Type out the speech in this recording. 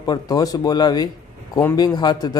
પર ધોસ બોલાવી કોમ્બિંગ હાથ.